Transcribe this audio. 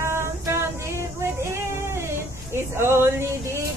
From deep within, it's only deep.